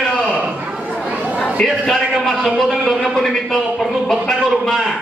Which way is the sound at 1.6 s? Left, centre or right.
Centre.